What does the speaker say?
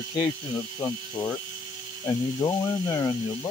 Of some sort, and you go in there and you look.